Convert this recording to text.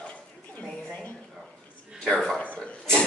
Amazing. Terrifying, but.